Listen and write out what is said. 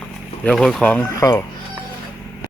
เดี๋ยวขนของเข้า